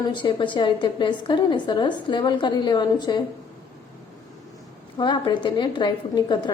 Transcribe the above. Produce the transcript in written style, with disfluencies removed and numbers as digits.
છે. પછી આ રીતે પ્રેસ કરીને સરસ લેવલ કરી લેવાનું છે. હવે આપણે તેને ડ્રાયફ્રૂટની કતરણ.